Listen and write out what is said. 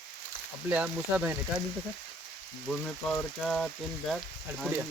आपल्या मुसाभाईने काय दिलं सर? भूमी पॉवरच्या 3 बॅग. आणि पुढे.